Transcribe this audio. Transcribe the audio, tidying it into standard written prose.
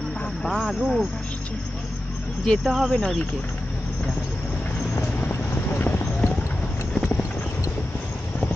বাঘ যেতে হবে না ওদিকে।